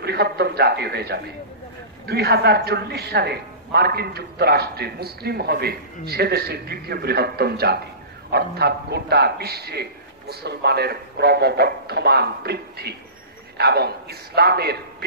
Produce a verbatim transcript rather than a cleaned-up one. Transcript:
বৃহত্তম জাতি হয়ে যাবে। দুই হাজার চল্লিশ সালে মার্কিন যুক্তরাষ্ট্রে মুসলিম হবে সে দেশের দ্বিতীয় বৃহত্তম জাতি। অর্থাৎ গোটা বিশ্বে মুসলমানের ক্রমবর্ধমান বৃদ্ধি এবং ইসলামের।